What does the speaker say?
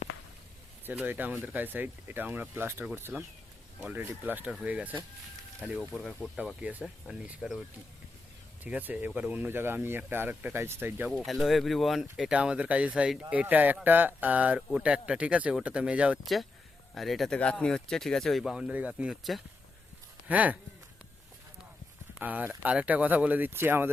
চলো, এটা আমাদের কাজ সাইড, এটা আমরা প্লাস্টার করছিলাম, অলরেডি প্লাস্টার হয়ে গেছে, খালি ওপরকার কোটটা বাকি আছে আর নিচকার ওটি, ঠিক আছে। এবার অন্য জায়গায় আমি একটা আরেকটা কাজ সাইড যাবো। হ্যালো এভরিওয়ান, এটা আমাদের কাজের সাইড, এটা একটা আর ওটা একটা, ঠিক আছে। ওটাতে মেজা হচ্ছে আর এটাতে গাঁথনি হচ্ছে, ঠিক আছে, ওই বাউন্ডারি গাঁথনি হচ্ছে। হ্যাঁ, আর আরেকটা কথা বলে দিচ্ছি, আমাদের।